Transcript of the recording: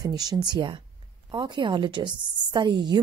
Phoenicians here. Archaeologists study